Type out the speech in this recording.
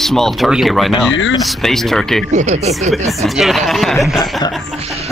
Small turkey right now. Space turkey. Yeah.